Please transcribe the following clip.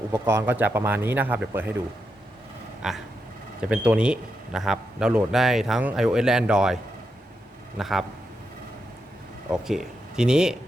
อุปกรณ์ก็จะประมาณนี้นะครับ เดี๋ยวเปิดให้ดู อ่ะ จะเป็นตัวนี้นะครับ ดาวน์โหลดได้ทั้ง iOS และ Android นะครับ โอเค ทีนี้